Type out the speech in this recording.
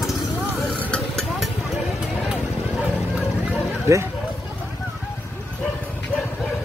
Deh.